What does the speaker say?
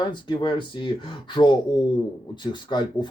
Версії, що у цих скальп у.